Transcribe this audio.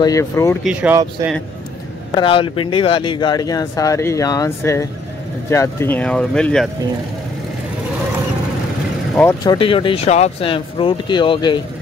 ये फ्रूट की शॉप्स हैं, रावलपिंडी वाली गाड़ियाँ सारी यहाँ से जाती हैं और मिल जाती हैं। और छोटी छोटी शॉप्स हैं, फ्रूट की हो गई।